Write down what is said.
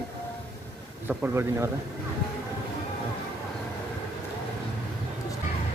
Support गरिदिनु होला।